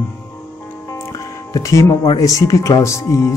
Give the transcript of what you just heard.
The theme of our SCP class is